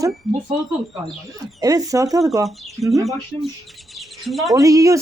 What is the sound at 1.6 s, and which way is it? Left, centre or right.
Speech, centre.